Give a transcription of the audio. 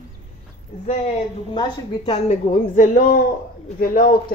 זה דוגמה של ביתן מגורים, זה לא.